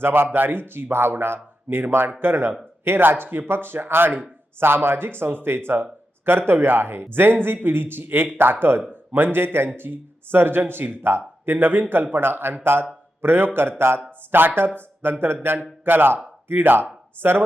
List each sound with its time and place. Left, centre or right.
0.0 s a man's voice: right